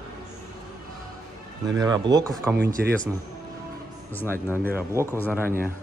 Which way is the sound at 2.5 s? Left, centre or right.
Right.